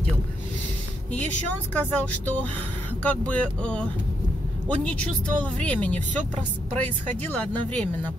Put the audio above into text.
Еще он сказал, что как бы он не чувствовал времени, все происходило одновременно.